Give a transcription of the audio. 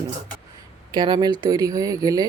Caramel তৈরি হয়ে গেলে।